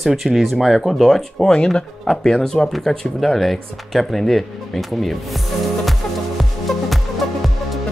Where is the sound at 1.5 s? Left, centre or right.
Centre.